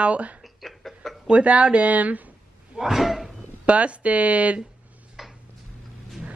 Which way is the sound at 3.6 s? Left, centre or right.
Right.